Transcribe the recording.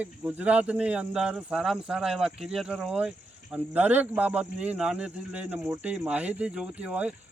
ગુજરાતની અંદર સારામાં સારા એવા ક્રિએટર હોય અને દરેક બાબતની નાનેથી લઈને મોટી માહિતી જોઈતી હોય.